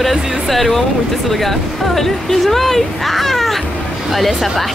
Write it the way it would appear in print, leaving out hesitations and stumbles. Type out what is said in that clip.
Brasil, sério, eu amo muito esse lugar. Olha, que demais! Ah! Olha essa parte.